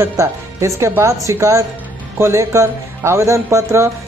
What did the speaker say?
सकता। इसके बाद शिकायत को लेकर आवेदन पत्र।